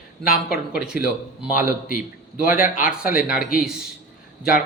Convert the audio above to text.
নামকরণ করেছিল মালদ্বীপ। 2008 সালে নার্গিস, যার